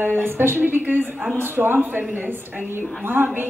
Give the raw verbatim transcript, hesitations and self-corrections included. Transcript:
Specially because I'm a strong feminist अनि उहाँ being.